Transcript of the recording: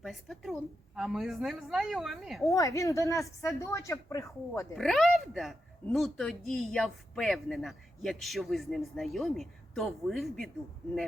Пес Патрон. А ми з ним знайомі. Ой, він до нас в садочок приходить. Правда? Ну тоді я впевнена, якщо ви з ним знайомі, то ви в біду не